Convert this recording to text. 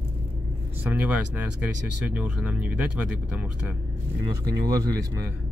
Сомневаюсь, наверное, скорее всего, сегодня уже нам не видать воды, потому что немножко не уложились мы.